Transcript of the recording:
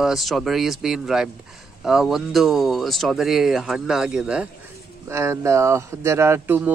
Strawberry is been riped. ಒಂದು strawberry ಹಣ್ಣಾಗಿದೆ and there are two more.